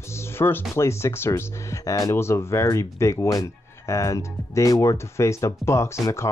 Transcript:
first place Sixers, and it was a very big win. And they were to face the Bucks in the